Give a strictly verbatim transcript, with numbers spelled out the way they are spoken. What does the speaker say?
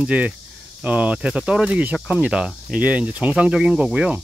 이제 어, 돼서 떨어지기 시작합니다. 이게 이제 정상적인 거고요.